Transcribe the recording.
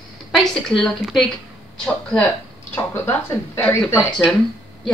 Basically like a big chocolate button, very thick. Button.